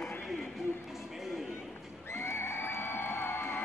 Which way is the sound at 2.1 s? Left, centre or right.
Left.